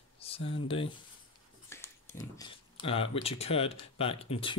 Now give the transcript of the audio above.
Sandy, which occurred back in